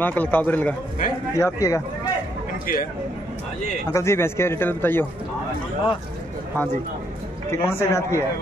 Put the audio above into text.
Uncle काबरेल का ये आपकी है क्या? इनकी है। अंकल जी भैंस के डिटेल बताइए। हाँ जी, कि कौन से ब्यांत की है?